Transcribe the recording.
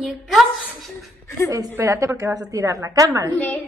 Espérate porque vas a tirar la cámara.